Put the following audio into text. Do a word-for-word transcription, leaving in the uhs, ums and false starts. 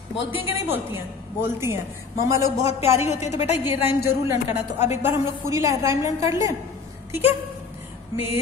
बोलती हैं कि नहीं बोलती हैं? बोलती हैं। मम्मा लोग बहुत प्यारी होती है। तो बेटा ये राइम जरूर लर्न करना। तो अब एक बार हम लोग पूरी राइम लर्न कर लें, ठीक है।